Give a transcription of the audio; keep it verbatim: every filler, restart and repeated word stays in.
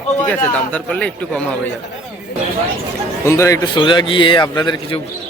ঠিক আছে, দাম দর করলে একটু কম হবে। যাবে। বন্ধুরা, একটু সোজা গিয়ে আপনাদের কিছু।